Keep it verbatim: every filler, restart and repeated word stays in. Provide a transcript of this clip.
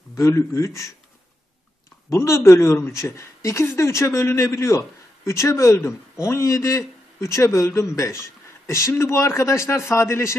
Bölü üç. Bunu da bölüyorum üçe. İkisi de üçe bölünebiliyor. üçe böldüm on yedi, üçe böldüm beş. E şimdi bu arkadaşlar sadeleşebilir.